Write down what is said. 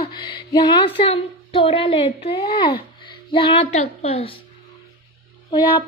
यहाँ से हम थोड़ा लेते हैं यहाँ तक बस, और यहाँ।